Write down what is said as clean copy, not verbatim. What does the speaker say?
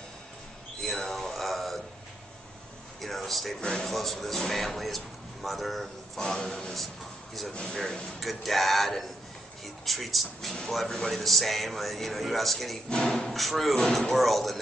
You know, stayed very close with his family, his mother and father, and he's a very good dad, and he treats people, everybody the same. You know, you ask any crew in the world, and